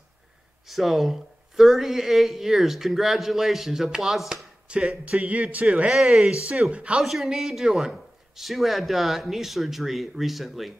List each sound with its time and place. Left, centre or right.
0.7 s speech: centre
4.6 s speech: centre
7.0 s speech: centre